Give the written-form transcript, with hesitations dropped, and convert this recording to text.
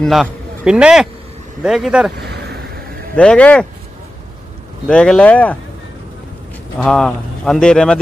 ना पिन्ने देख इधर, देख देख ले। हाँ अंधेरे में।